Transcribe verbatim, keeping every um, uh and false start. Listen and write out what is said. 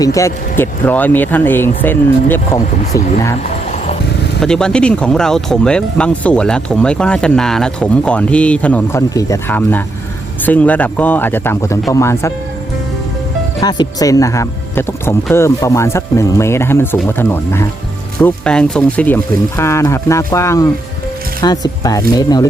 พียงแค่ เจ็ดร้อย เมตรท่านเองเส้นเลียบคลองสมศรีนะครับ ปัจจุบันที่ดินของเราถมไว้บางส่วนแล้ว ถมไว้ก็น่าจะนานแล้วถมก่อนที่ถนนคอนกรีตจะทำนะ ซึ่งระดับก็อาจจะต่ำกว่าถนนประมาณสัก ห้าสิบ เซนนะครับ จะต้องถมเพิ่มประมาณสัก หนึ่ง เมตรนะให้มันสูงกว่าถนนนะฮะรูปแปลงทรงสี่เหลี่ยมผืนผ้านะครับ หน้ากว้าง ห้าสิบแปด เมตรแนวลึก